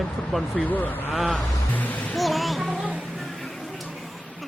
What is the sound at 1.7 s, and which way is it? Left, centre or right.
Speech, left.